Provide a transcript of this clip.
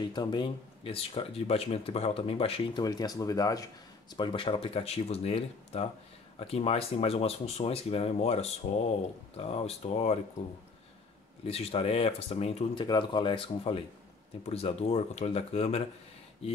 Também, esse de batimento em tempo real também baixei, então ele tem essa novidade. Você pode baixar aplicativos nele, tá? Aqui mais tem mais algumas funções que vem na memória, sol, tal, histórico, lista de tarefas também, tudo integrado com a Alexa, como falei. Temporizador, controle da câmera. E